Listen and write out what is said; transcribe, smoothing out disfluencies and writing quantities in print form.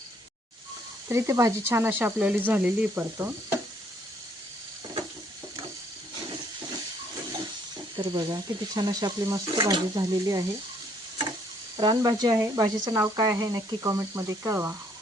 तर इथे भाजी छान अशी आपल्याला झालेली आहे परतून. तर बघा किती छान अशी आपली मस्त भाजी झालेली आहे. रानभाजी आहे. भाजीचं नाव काय आहे नक्की कॉमेंटमध्ये कळवा.